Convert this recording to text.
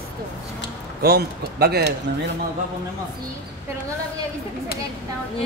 ¿Cómo? ¿Va que me miro más guapo, mi amor? Sí, pero no lo había visto que se había quitado el